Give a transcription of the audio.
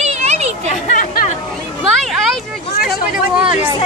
Anything. My eyes were just covered in water.